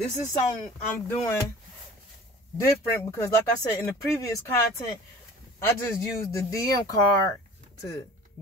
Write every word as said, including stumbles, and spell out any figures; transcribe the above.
This is something I'm doing different because, like I said in the previous content, I just used the D M card to